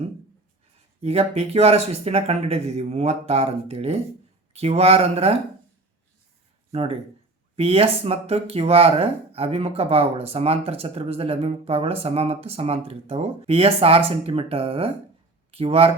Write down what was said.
ಈಗ PQRS ವಿಸ್ತೀರ್ಣ ಕಂಡುಹಿಡಿದಿದ್ದೀವಿ 36 ಅಂತೇಳಿ. QR ಅಂದ್ರೆ ನೋಡಿ, PS ಮತ್ತು QR ಅಭಿಮುಖ ಬಾಹುಗಳು. ಸಮಾಂತರ ಚತುರ್ಭುಜದಲ್ಲಿ ಅಭಿಮುಖ ಬಾಹುಗಳು ಸಮ ಮತ್ತು ಸಮಾಂತರ ಇರ್ತವು. PS 6 centimetre, QR.